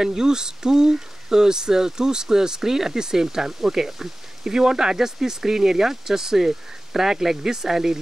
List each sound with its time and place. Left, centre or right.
0.0 s speech: right